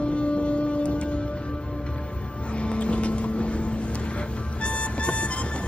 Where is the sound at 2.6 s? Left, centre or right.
Left.